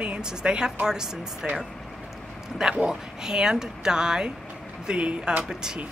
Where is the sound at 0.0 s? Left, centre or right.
Centre.